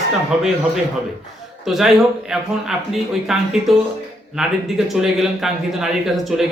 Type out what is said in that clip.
হবে হবে হবে। তো যাই হোক, এখন আপনি ওই কাঙ্ক্ষিত নারীর দিকে চলে গেলেন, কাঙ্ক্ষিত নারীর কাছে চলে।